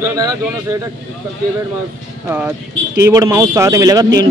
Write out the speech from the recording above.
दोनों सेट है, keyboard mouse. Keyboard mouse साथ मिलेगा 3।